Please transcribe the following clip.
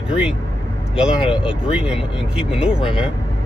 Agree. You got to learn how to agree and keep maneuvering, man.